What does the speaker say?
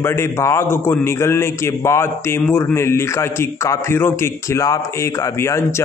बड़े भाग को निगलने के बाद तैमूर ने लिखा कि काफिरों के खिलाफ एक अभियान।